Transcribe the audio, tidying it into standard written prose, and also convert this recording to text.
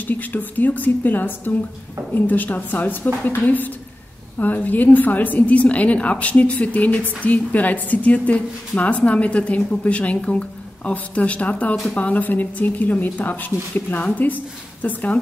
Stickstoffdioxidbelastung in der Stadt Salzburg betrifft. Jedenfalls in diesem einen Abschnitt, für den jetzt die bereits zitierte Maßnahme der Tempobeschränkung auf der Stadtautobahn auf einem 10 Kilometer Abschnitt geplant ist. Das Ganze